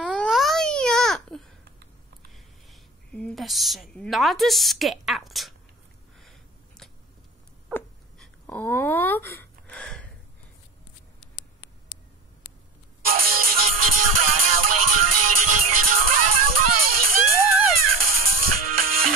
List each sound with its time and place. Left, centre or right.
0.0 s baby cry: centre
2.3 s a woman's voice: centre
7.7 s a sound: centre
13.0 s music: right